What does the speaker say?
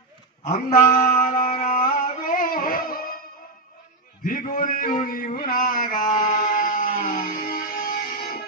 అందాల నాగో దిగు దిగు దిగు నాగా.